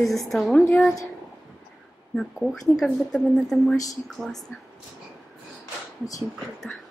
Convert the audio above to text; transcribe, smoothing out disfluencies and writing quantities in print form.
За столом делать. На кухне, как будто бы на домашней. Классно. Очень круто.